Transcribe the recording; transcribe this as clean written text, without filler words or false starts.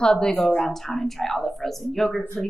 Club. They go around town and try all the frozen yogurt places.